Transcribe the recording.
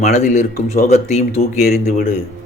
மனதில் இருக்கும் சோகத்தையும் தூக்கி எறிந்து விடு.